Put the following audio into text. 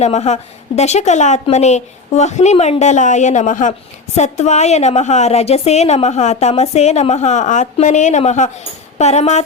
ನಮಃ. ದಶಕಲಾತ್ಮನೆ ವಹ್ನಿಮಂಡಲಾಯ ನಮಃ. ಸತ್ವಾಯ ನಮಃ. ರಜಸೇ ನಮಃ. ತಮಸೇ ನಮಃ. ಆತ್ಮನೇ ನಮಃ. ಪರಮಾತ್ಮ.